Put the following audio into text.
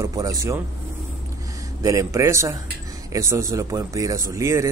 Corporación de la empresa. Esto se lo pueden pedir a sus líderes.